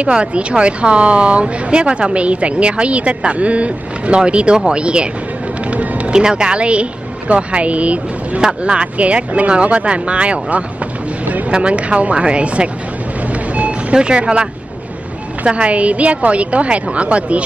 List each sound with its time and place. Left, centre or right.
0.0 s speech: right
11.2 s a sound: right
11.5 s speech: right
13.3 s vehicle: right
13.9 s speech: centre